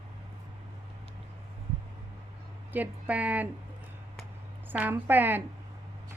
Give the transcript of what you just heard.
78 38